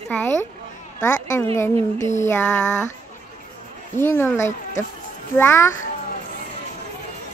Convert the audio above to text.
File, but I'm gonna be, like the flag.